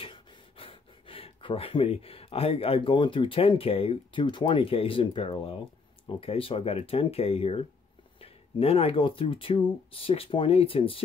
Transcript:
Criminy. I'm going through 10K, two 20Ks in parallel. Okay, so I've got a 10K here. And then I go through two 6.8s in